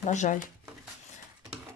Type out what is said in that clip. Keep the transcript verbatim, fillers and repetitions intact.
На жаль.